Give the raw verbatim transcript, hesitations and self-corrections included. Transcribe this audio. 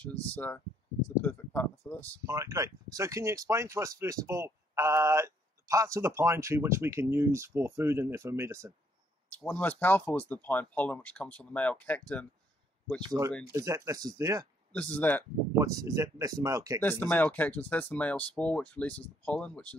Is, uh, is the perfect partner for this. All right, great. So can you explain to us, first of all, uh, the parts of the pine tree which we can use for food and for medicine? One of the most powerful is the pine pollen, which comes from the male cactus, which we've been... so Is that, this is there? This is that. What's, is that? That's the male cactus. That's the male cactus. That's the male spore, which releases the pollen, which is